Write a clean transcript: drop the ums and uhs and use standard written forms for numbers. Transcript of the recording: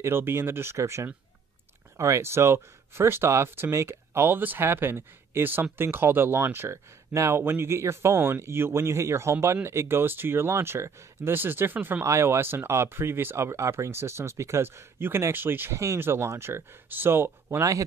It'll be in the description. Alright, so first off, to make all of this happen is something called a launcher. Now, when you get your phone, when you hit your home button, it goes to your launcher. And this is different from iOS and previous operating systems because you can actually change the launcher. So when I hit